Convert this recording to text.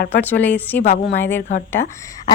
তারপর চলে এসেছি বাবু মায়েদের ঘরটা। আর